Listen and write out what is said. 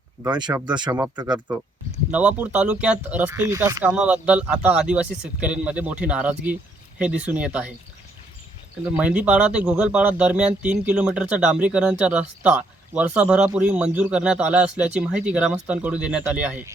दोन शब्द समाप्त करतो. नवापूर तालुक्यात रस्ते विकास कामाबद्दल आता आदिवासी शेतकऱ्यांमध्ये मोठी नाराजगी हे दिसून येत आहे. मेहंदीपाडा ते घोगलपाडा दरम्यान 3 किलोमीटरचा डांबरीकरणचा रस्ता वर्षभरापूर्वी मंजूर करण्यात आला असल्याची माहिती ग्रामस्थांकडून देण्यात आली आहे.